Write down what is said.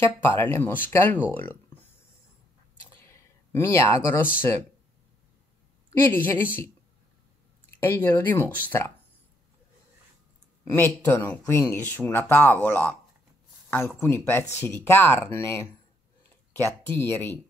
Acchiappare le mosche al volo. Myiagros gli dice di sì e glielo dimostra. Mettono quindi su una tavola alcuni pezzi di carne che attiri.